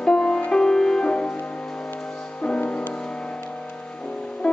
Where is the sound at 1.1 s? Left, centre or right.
Left.